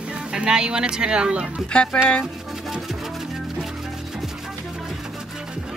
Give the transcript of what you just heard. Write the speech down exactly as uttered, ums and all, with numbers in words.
And now you wanna turn it on low. Pepper.